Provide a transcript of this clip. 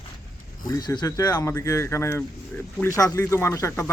Police এসেছে আমাদেরকে এখানে। পুলিশ আসলেই তো মানুষ একটা।